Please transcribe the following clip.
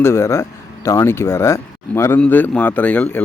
வேறு, டானிக் வேறு. மருந்து மாத்திரைகள்.